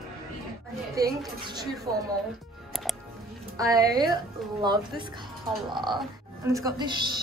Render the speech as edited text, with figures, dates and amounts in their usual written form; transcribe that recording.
I think it's too formal. I love this color, and it's got this